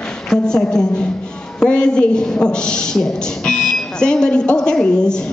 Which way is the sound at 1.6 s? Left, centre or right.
Centre.